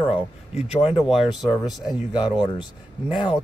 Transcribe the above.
You joined a wire service and you got orders. Now,